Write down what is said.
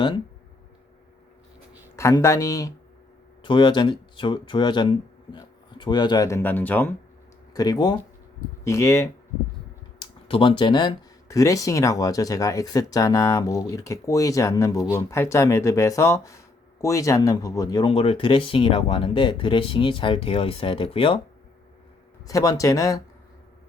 단단히 조여져야 된다는 점. 그리고 이게 두 번째는 드레싱이라고 하죠. 제가 X자나 뭐 이렇게 꼬이지 않는 부분, 팔자 매듭에서 꼬이지 않는 부분, 이런 거를 드레싱이라고 하는데 드레싱이 잘 되어 있어야 되고요. 세 번째는